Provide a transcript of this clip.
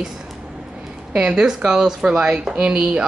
And this goes for like any